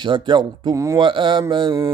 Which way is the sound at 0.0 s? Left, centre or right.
Right.